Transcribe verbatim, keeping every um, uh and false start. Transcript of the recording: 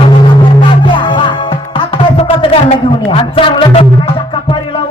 जाऊ द्या. हातपाय सुखाचं घरला घेऊन या. आणि चांगलं डोक्याच्या कपारीला.